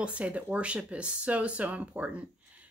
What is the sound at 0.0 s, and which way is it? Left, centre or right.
A woman's voice, right.